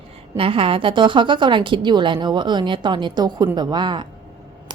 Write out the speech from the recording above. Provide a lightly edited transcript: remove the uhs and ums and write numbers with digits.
นะคะ แต่ตัวเขาก็กำลังคิดอยู่แหละเนอะว่าเออเนี่ยตอนนี้ตัวคุณแบบว่า